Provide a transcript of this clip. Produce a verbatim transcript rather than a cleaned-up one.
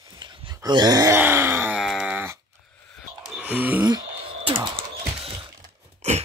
Hmm?